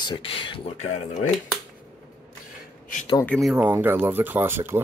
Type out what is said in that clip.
Classic look out of the way. Just don't get me wrong, I love the classic look.